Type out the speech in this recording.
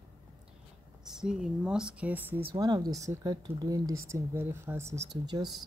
See, in most cases, one of the secrets to doing this thing very fast is to just